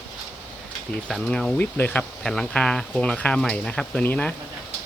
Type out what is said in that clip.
สีสันเงาวิบเลยครับ แผ่นหลังคาโครงหลังคาใหม่นะครับ ตัวนี้นะ